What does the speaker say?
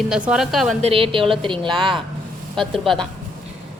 இந்த சொரக்காய் வந்து ரேட் எவ்வளோ தெரியுங்களா? 10 ரூபா தான்.